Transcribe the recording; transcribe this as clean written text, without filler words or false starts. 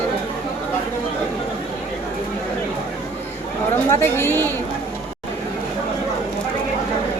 গরম ভাতে ঘি।